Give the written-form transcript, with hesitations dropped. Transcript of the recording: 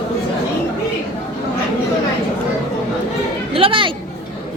দুলা ভাই।